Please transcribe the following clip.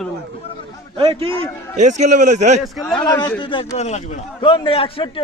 এ কি? SK level হইছে। কম নেই 61।